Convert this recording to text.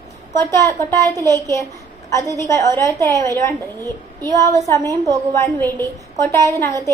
കൊട്ടാരത്തിലേക്ക് അതിഥികൾ ഓരോരുത്തരായി വരുവാൻ തുടങ്ങി. യുവാവ് സമയം പോകുവാൻ വേണ്ടി കൊട്ടാരത്തിനകത്ത്.